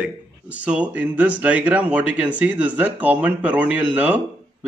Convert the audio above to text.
So in this diagram, what you can see, this is the common peroneal nerve.